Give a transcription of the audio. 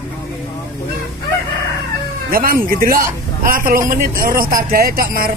Lah mam gitu lho, ala 3 menit roh tadahe tok marem.